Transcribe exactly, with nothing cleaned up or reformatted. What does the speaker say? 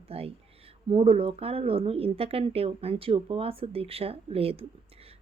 మూడు లోకాలలోనూ ఇంతకంటే మంచి ఉపవాస దీక్ష లేదు.